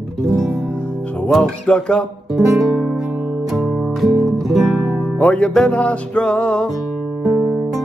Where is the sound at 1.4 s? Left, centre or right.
Centre.